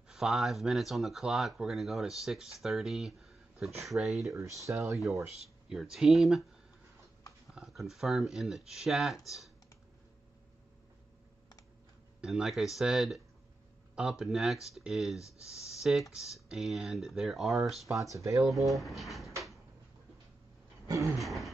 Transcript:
5 minutes on the clock. We're going to go to 6:30 to trade or sell your team. Confirm in the chat. And like I said, up next is 6, and there are spots available.